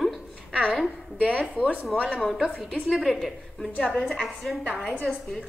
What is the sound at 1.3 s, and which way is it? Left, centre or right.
Speech, left.